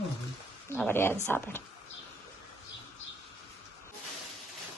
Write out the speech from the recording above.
Ná var det ein sápert.